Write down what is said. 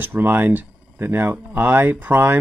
Just remind that now I prime.